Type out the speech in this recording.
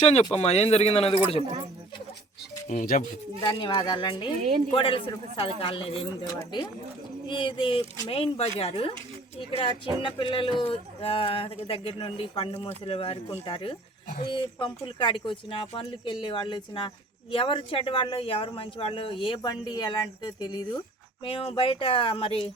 విషయం చెప్పమ్మా, ఏం జరిగింది అనేది కూడా చెప్పు. చెప్పు. ధన్యవాదాలండి. కోడెల శివప్రసాద్ కాలనీ 8వ వార్డు. ఇది మెయిన్ బజారు. ఇక్కడ చిన్న పిల్లలు దగ్గర నుండి పండు మూసల వరకు ఉంటారు. ఈ పంపుల కాడికి వచ్చిన, పనులకి వెళ్ళే వాళ్ళు వచ్చిన, ఎవరు చెడ్డ వాళ్ళు, ఎవరు మంచి వాళ్ళు, ఏ బండి ఎలాంటిదో తెలీదు. మేము బయట మరి.